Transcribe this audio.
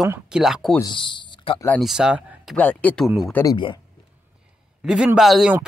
Ki lakoz 4 lane sa ki pral etone w, tande byen. Li vin bare yon.